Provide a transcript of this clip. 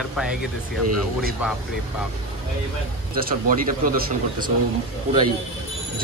পায়ে গেতেছি আমরা। ওরে বাপ রে বাপ। জাস্ট ওর বডিটা প্রদর্শন করতেছে, ও পুরাই।